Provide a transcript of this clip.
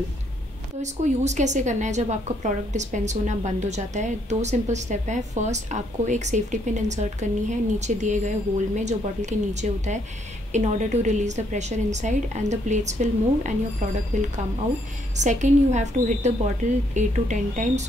तो इसको यूज़ कैसे करना है जब आपका प्रोडक्ट डिस्पेंस होना बंद हो जाता है? दो सिंपल स्टेप है। फर्स्ट, आपको एक safety pin insert करनी है नीचे दिए गए होल में जो बॉटल के नीचे होता है, in order to release the pressure inside, and the plates will move and your product will come out. Second, you have to hit the bottle 8 to 10 times.